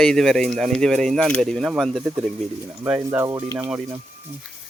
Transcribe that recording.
இதுவரையும் தான் வருவினம், வந்துட்டு திரும்பிடுவினம். இந்த ஓடினம் ஓடினம்.